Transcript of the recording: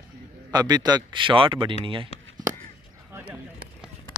अभी तक शॉट बड़ी नहीं आई।